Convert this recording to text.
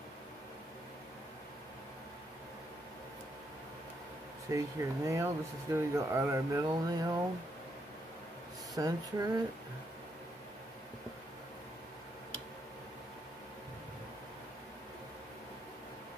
Take your nail, this is going to go on our middle nail, center it.